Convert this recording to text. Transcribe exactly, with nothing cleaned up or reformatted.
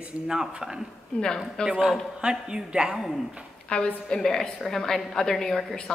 It's not fun. No, it was They will bad. Hunt you down. I was embarrassed for him. I, other New Yorkers saw